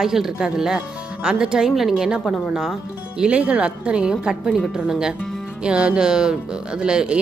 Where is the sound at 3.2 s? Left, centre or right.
Right.